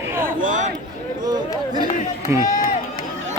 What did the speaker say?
1, 2, 3.